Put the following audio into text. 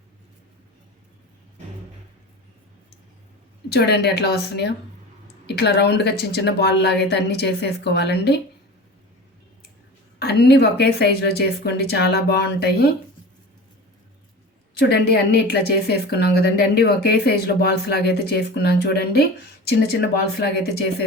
చూడండి ఎట్లా వస్తున్నాయో. ఇట్లా రౌండ్గా చిన్న చిన్న బాల్ లాగైతే అన్నీ చేసేసుకోవాలండి. అన్నీ ఒకే సైజులో చేసుకోండి, చాలా బాగుంటాయి. చూడండి అన్నీ ఇట్లా చేసేసుకున్నాం కదండి. అన్నీ ఒకే సైజులో బాల్స్ లాగైతే చేసుకున్నాం చూడండి. చిన్న చిన్న బాల్స్ లాగైతే.